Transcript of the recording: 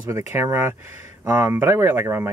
With a camera, but I wear it like around my